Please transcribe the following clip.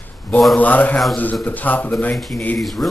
Bought a lot of houses at the top of the 1980s.